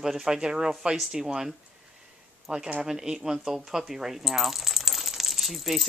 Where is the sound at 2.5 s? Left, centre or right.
Right.